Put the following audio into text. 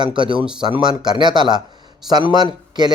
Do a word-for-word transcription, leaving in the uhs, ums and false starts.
अंक देऊन सन्मान करण्यात आला. सन्मान केल्या.